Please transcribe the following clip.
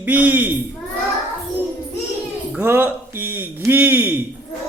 बी, घ ई घी.